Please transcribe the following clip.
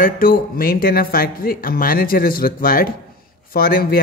To maintain a factory, a manager is required. For him, we